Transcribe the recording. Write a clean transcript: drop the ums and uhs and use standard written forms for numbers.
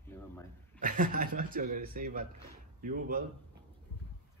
Never mind. I know what you're gonna say, but you will.